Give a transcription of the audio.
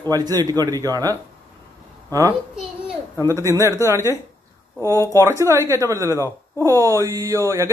വലിച്ചു നീട്ടിക്കൊണ്ടിരിക്കുവാണ്. ആ, എന്നിട്ട് തിന്ന് എടുത്ത് കാണിച്ചേ. ഓ, കുറച്ച് തായി കയറ്റാൻ പറ്റത്തില്ലല്ലോ. ഓ അയ്യോ.